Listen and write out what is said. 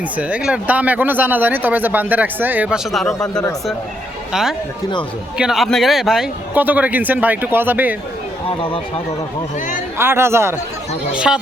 কিনছে। এগুলোর দাম এখনো জানা যায়নি, তবে যে বান্ধে রাখছে, এই পাশে আরো বান্ধে রাখছে। হ্যাঁ, কিনা আছে। কেন আপনাকে রে ভাই কত করে কিনছেন ভাই, একটু কয়া যাবে? 8,000, 7,000, 5,000। 8,000, 7।